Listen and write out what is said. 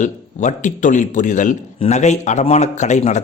வட்டித் தொழில் புரிதல், நகை அடமானக் கடை.